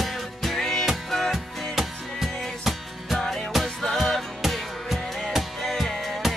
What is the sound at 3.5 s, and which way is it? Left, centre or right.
Music, centre.